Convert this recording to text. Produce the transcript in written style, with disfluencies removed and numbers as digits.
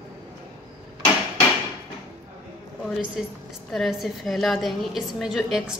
और इसे इस तरह से फैला देंगे। इसमें जो एक्स्ट्रा